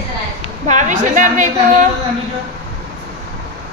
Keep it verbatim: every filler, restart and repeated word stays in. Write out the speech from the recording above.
भावेश, इधर देखो।